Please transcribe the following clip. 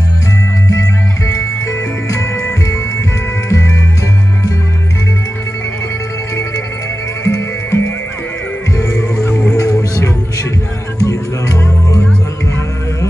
Xyoo tsis lam los txog lawm.